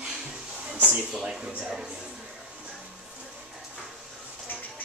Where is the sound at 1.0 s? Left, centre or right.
Centre.